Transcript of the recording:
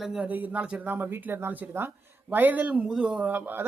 இருந்தாலும் சரி தான், நம்ம வீட்டில் இருந்தாலும் சரி தான், வயதில்.